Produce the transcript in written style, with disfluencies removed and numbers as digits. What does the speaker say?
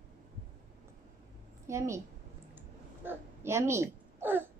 Yummy. Yummy.